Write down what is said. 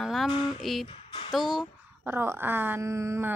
Malam itu roan.